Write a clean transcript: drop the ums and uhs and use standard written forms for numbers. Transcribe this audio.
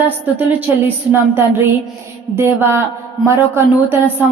స్తుతులు చెల్లిస్తున్నాం తండ్రి. దేవా, మరొక నూతన